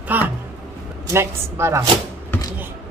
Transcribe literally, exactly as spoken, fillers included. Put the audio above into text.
Faham? Next barang. Okay.